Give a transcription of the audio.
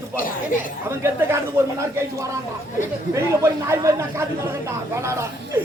அவன் கெத்த காட்டுக்கு ஒரு மணி நேரம் கழிச்சு வரான்டா. வெளியில போய் நாய் மாதிரி நான் காத்து கிடக்கண்டா. வேணாடா.